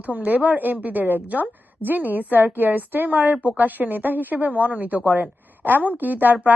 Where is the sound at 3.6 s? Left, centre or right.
Right.